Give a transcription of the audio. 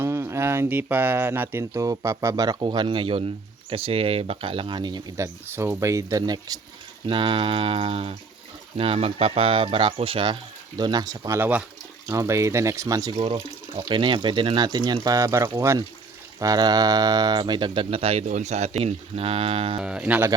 Hindi pa natin to papabarakuhan ngayon kasi baka alanganin yung edad. So by the next na magpapabarako siya, doon na sa pangalawa. No, by the next month siguro. Okay na yan, pwede na natin yan pabarakuhan para may dagdag na tayo doon sa atin na inalaga.